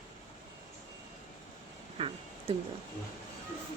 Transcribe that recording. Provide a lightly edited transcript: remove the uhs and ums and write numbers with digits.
Tunggu.